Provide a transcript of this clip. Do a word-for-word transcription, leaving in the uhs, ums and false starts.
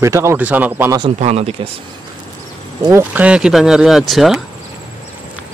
Beda kalau di sana kepanasan banget nanti guys. Oke, kita nyari aja.